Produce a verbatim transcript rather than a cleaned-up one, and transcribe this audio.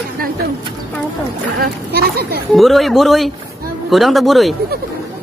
Langsung. Langsung. Heeh. Buruy, buruy. Kudang teu buruy.